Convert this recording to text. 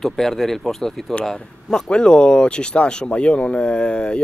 Perdere il posto da titolare. Ma quello ci sta, insomma, io non, io